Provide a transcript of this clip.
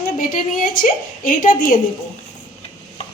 বেটে নিয়েছি, এইটা দিয়ে দেব।